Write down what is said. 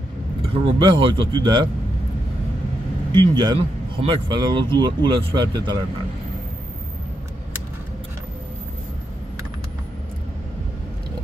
És akkor behajtott ide ingyen, ha megfelel az ULEZ feltételeknek.